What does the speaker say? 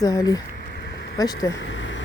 Взагалі, бачите,